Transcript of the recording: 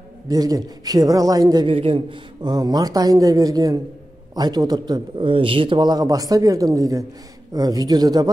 Bergen. Fevral ayında bergen, mart ayında bergen, aytıp otırıptı. Jeti balaǵa basta berdim deydi. Videoda da bar.